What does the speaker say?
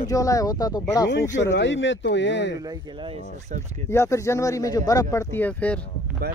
जुलाई होता तो बड़ा खूबसूरत। जुलाई में तो ये या फिर जनवरी में जो बर्फ पड़ती है फिर।